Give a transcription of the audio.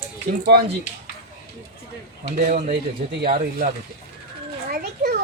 Chimpanzee ಒಂದೇ ಒಂದು ಐತೆ, ಜೊತೆಗೆ ಯಾರು ಇಲ್ಲ ಅದಕ್ಕೆ. ಅದಕ್ಕೆ.